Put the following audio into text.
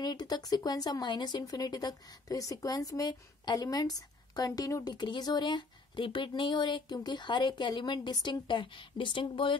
तक सीक्वेंस है, minus infinity तक। तो इस सीक्वेंस में elements continue decrease हो रहे हैं, रिपीट नहीं हो रहे, क्योंकि हर एक एलिमेंट डिस्टिंक्ट है। डिस्टिंक्ट बोले।